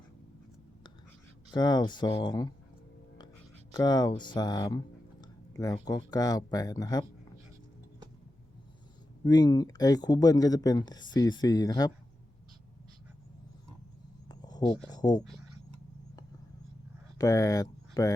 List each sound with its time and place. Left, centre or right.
1.5 s speech: centre
3.7 s speech: centre
9.2 s speech: centre
14.3 s a sound: centre
14.8 s speech: centre
17.2 s speech: centre